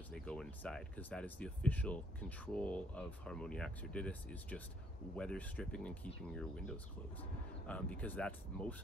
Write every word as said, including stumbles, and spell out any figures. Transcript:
They go inside, because that is the official control of Harmoniax sordidus, is just weather stripping and keeping your windows closed, um, because that's most